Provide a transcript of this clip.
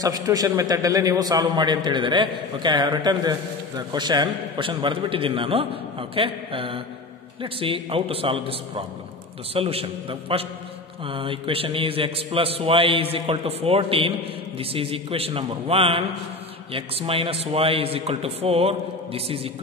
Substitution ಮೆಥಡಲ್ಲೇ ನೀವು solve ಮಾಡಿ ಅಂತ ಹೇಳಿದ್ದಾರೆ. Okay, I have written the question. Question ಬರೆದು ಬಿಟ್ಟಿದ್ದೀನಿ ನಾನು. Okay, let see how to solve this problem. The solution, the first equation is x plus y is equal to 14. This is equation number 1. X minus y is equal to 4. This is